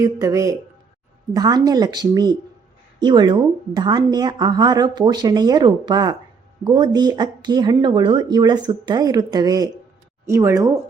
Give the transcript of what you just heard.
ಧಾನ್ಯಲಕ್ಷ್ಮಿ. ಇವಳು ಧಾನ್ಯ, ಆಹಾರ, ಪೋಷಣೆಯ ರೂಪ. ಗೋಧಿ, ಅಕ್ಕಿ, ಹಣ್ಣುಗಳು ಇವಳ ಸುತ್ತ ಇರುತ್ತವೆ. ಇವಳು.